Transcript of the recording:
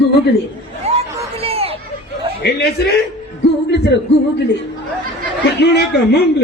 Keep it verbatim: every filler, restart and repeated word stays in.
ಗೂಗಲಿ. ಎಲ್ಲಿ ಹೆಸರು? Googly sir, googly. ಮತ್ತ್ ನೋಡಕ ಮಂಗ್ಲಿ.